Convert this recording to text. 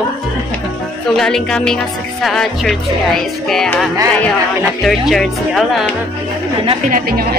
So galing kami kasi sa church, guys. Kaya ngayon, after church, gala. Hanapin natin yung